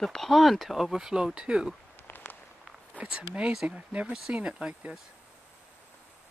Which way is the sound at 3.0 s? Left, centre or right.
Right.